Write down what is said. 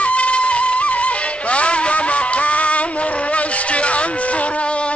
هذا مقام الرشك أنثر.